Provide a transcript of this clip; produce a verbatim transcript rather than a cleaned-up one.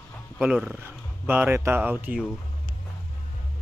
Apa lur? Bareta Audio.